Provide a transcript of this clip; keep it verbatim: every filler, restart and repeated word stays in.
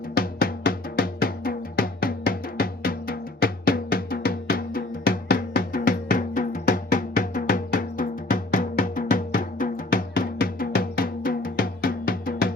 (no speech)